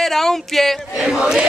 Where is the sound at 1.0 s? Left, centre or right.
Centre.